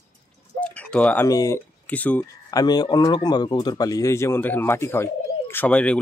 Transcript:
তো আমি অন্যরকমভাবে কবুতর পালি। এই যেমন দেখেন মাটি খাওয়াই সবাই।